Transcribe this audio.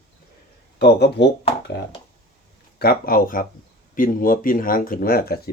9กับ6ก็ กลับเอาครับ ปิ้นหัวปิ้นหางขึ้นมาก็สิ